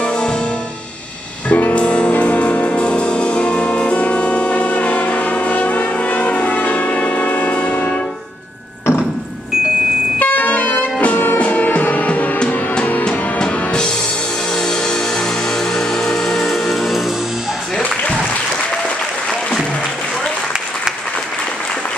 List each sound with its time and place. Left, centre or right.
1.5 s music: left
1.8 s music: left
10.1 s music: left
13.4 s music: centre
15.7 s music: centre
16.4 s music: centre